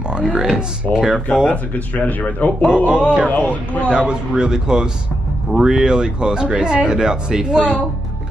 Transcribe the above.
Come on, Grace. Oh, careful. That's a good strategy right there. Oh, oh, oh, careful. That was really close. Really close, Grace. Get it out safely. Whoa.